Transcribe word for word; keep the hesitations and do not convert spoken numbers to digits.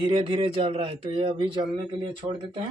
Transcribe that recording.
धीरे धीरे जल रहा है। तो ये अभी जलने के लिए छोड़ देते हैं।